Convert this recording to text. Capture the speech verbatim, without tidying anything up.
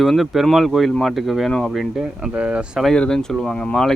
இது வந்து பெருமாள் கோயில் மாட்டுக்கு வேணும் அப்படின்ட்டு அந்த சலையிறதுன்னு சொல்லுவாங்க, மாலை.